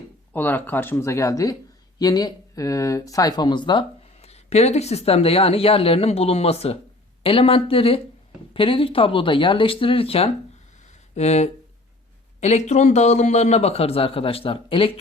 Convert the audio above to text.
Olarak karşımıza geldi. Yeni sayfamızda. Periyodik sistemde yani yerlerinin bulunması. Elementleri periyodik tabloda yerleştirirken elektron dağılımlarına bakarız arkadaşlar.